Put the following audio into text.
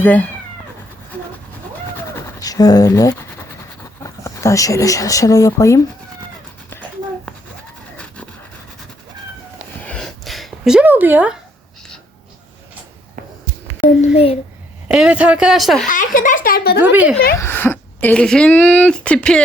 De. Şöyle. Hatta şöyle şöyle şöyle yapayım. Güzel oldu ya. Evet arkadaşlar. Arkadaşlar bana Dur bir. Elif'in tipi.